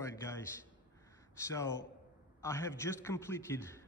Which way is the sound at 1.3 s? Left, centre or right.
Centre.